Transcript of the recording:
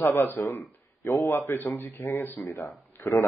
여호사밧은 여호와 앞에 정직히 행했습니다. 그러나